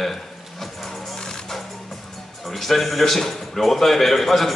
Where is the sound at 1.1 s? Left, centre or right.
Centre.